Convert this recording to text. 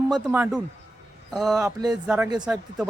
मत मांडून आपले जरांगे साहेब तिथं.